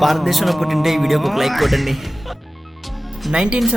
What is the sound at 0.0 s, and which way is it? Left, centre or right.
Speech, centre.